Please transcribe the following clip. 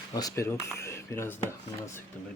Asperox biraz da buna sıktım.